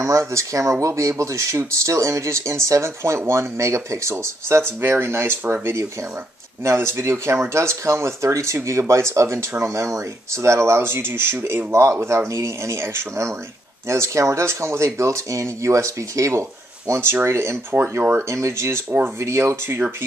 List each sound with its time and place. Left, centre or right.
0.0 s speech: right
12.3 s speech: right
18.3 s speech: right